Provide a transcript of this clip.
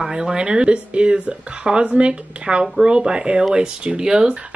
Eyeliner. This is Cosmic Cowgirl by AOA Studios.